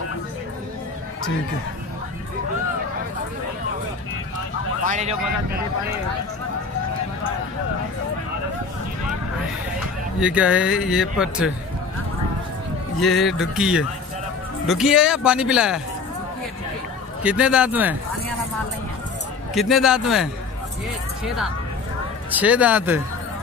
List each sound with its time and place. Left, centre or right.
4.8 s speech: right
10.2 s speech: centre
13.0 s speech: centre
17.2 s speech: centre
19.5 s speech: centre
22.3 s speech: centre